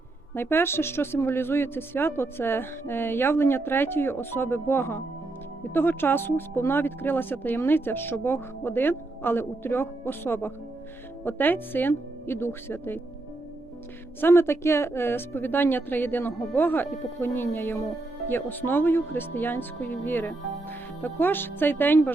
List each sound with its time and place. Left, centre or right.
0.3 s speech: centre
14.2 s speech: centre